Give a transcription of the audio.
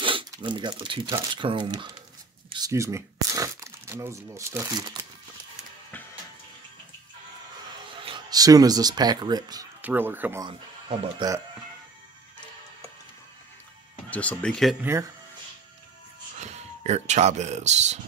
Then we got the two Topps Chrome. Excuse me. My nose is a little stuffy. Soon as this pack ripped, Thriller come on. How about that? Just a big hit in here. Eric Chavez.